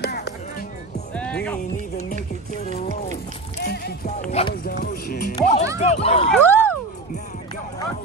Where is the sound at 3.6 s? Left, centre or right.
Left.